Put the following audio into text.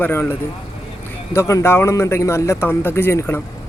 പറയാനുള്ളത്. ഇതൊക്കെ ഉണ്ടാവണം എന്നുണ്ടെങ്കിൽ നല്ല തന്തക്ക് ജനിക്കണം.